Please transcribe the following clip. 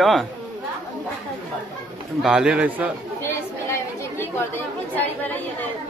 भाले रहेछ।